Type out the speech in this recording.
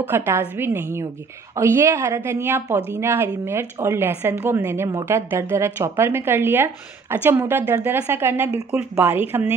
खटास भी नहीं होगी। और ये हरा धनिया, पुदीना, हरी मिर्च और लहसुन को मैंने मोटा दरदरा चॉपर में कर लिया। अच्छा, मोटा दरदरा सा करना है, बिल्कुल बारीक हमने।